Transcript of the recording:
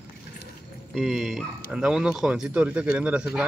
Y andaba unos jovencitos ahorita queriéndole hacer daño.